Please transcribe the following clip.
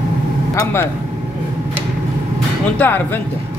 محمد، وانت تعرف انت.